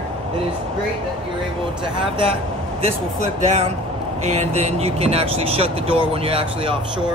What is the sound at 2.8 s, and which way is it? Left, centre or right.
Speech, right.